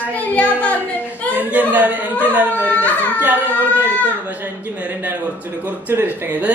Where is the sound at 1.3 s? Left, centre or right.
Right.